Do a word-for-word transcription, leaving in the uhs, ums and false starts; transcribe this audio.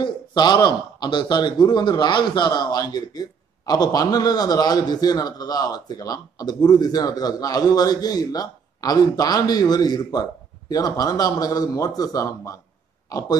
சாரம் அந்த சாரி குரு வந்து ராகு சாரம் வாங்கியிருக்கு. அப்ப பன்னெண்டுல அந்த ராகு திசையை நடத்துறதா வச்சுக்கலாம், அந்த குரு திசையை நடத்துறதா வச்சுக்கலாம். அது வரைக்கும் இல்லை, அதையும் தாண்டி இவர் இருப்பார். ஏன்னா பன்னெண்டாம் இடங்கிறது மோட்ச ஸ்தானம். அப்ப.